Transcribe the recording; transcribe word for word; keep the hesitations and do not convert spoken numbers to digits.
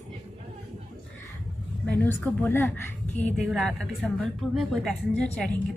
मैंने उसको बोला कि देखो रात अभी संबलपुर में कोई पैसेंजर चढ़ेंगे।